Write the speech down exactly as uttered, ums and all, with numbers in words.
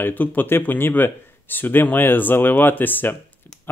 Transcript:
Тут по типу ніби сюди має заливатися.